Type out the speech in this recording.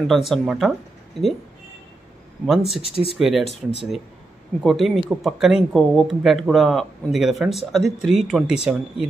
Entrance అనమాట. ఇది 160 square yards friends ఇది. ఇంకోటి మీకు పక్కనే ఇంకో ఓపెన్ ప్లాట్ కూడా ఉంది కదా ఫ్రెండ్స్, అది 327. ఈ.